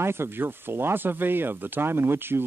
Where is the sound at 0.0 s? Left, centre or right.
Right.